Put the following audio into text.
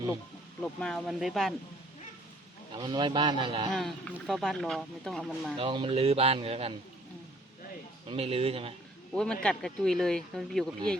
หลบมาเอามันไว้บ้าน เอามันไว้บ้านนั่นแหละ มันเฝ้าบ้านรอไม่ต้องเอามันมา ลองมันลื้อบ้านกันแล้วกัน มันไม่ลื้อใช่ไหม โอ้ยมันกัดกระจุยเลยมันอยู่กับพี่.